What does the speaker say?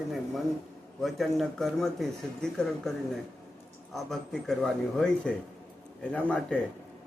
મન, વચન, કર્મથી શુદ્ધિકરણ કરીને આ ભક્તિ કરવાની હોય છે. એના માટે.